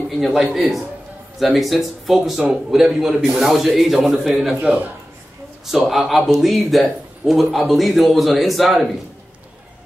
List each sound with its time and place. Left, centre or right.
0.2 s a man's voice: centre
4.6 s a man's voice: right
5.7 s a man's voice: centre